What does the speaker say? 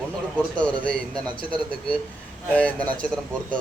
பொண்ணுக்கு பொருத்த வருது, இந்த நட்சத்திரத்துக்கு இந்த நட்சத்திரம் பொருத்த.